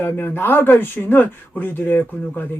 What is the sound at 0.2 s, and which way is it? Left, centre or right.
Speech, left.